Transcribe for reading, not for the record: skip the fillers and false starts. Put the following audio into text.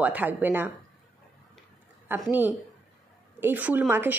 থাকবে না। আপনি এই ফুল মাকে।